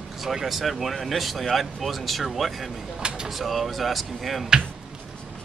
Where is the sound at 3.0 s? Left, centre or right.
Right.